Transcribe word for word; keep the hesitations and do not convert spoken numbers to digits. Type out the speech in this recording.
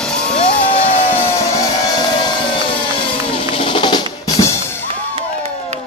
(no speech)